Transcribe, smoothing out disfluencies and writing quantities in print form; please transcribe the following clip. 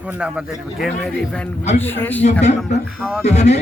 এখন আমাদের গেমের ইভেন্ট শেষ, এখন আমরা খাওয়া দাওয়া।